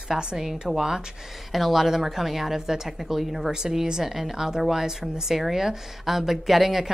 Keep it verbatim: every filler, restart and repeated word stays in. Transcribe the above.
Fascinating to watch, and a lot of them are coming out of the technical universities and, and otherwise from this area. Uh, but getting a